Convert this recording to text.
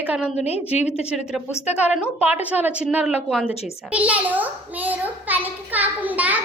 వివేకానందుని జీవిత చరిత్ర పుస్తకాలను పాఠశాల చిన్నారులకు అందజేశారు. పిల్లలు, మీరు పనికి కాకుండా.